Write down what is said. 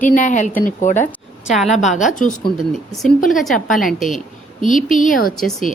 Retina హెల్త్ని కూడా చాలా బాగా చూసుకుంటుంది. సింపుల్గా చెప్పాలంటే ఈపీఏ వచ్చేసి